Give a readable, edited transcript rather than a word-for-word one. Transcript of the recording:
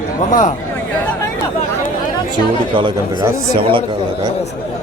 ஜோடி காலக்கன்றுங்க, செவல காலங்க.